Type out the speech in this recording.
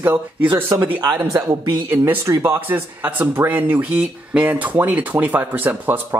These are some of the items that will be in mystery boxes. Got some brand new heat. Man, 20 to 25% plus profit.